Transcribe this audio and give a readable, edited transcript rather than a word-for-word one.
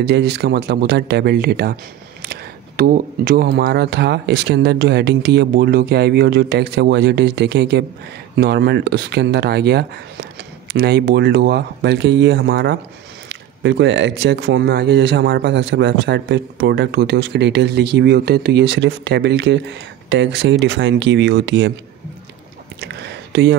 दिया, जिसका मतलब होता है टेबल डेटा। तो जो हमारा था इसके अंदर जो हेडिंग थी ये बोल्ड होके आई हुई और जो टेक्स्ट है वो as it is देखें कि नॉर्मल उसके अंदर आ गया, नहीं बोल्ड हुआ, बल्कि ये हमारा बिल्कुल एग्जैक्ट फॉर्म में आ गया। जैसे हमारे पास अक्सर वेबसाइट पे प्रोडक्ट होते हैं उसकी डिटेल्स लिखी हुई होती है, तो ये सिर्फ टेबल के टैग से ही डिफ़ाइन की हुई होती है। तो ये।